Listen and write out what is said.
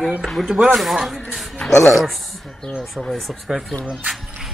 একটু বলে দেবো। বলো। আপনারা সবাই সাবস্ক্রাইব করবেন।